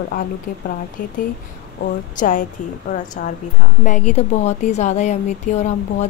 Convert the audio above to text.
आलू के पराठे थे और चाय थी और अचार भी था। मैगी तो बहुत ही ज़्यादा यम्मी थी और हम बहुत।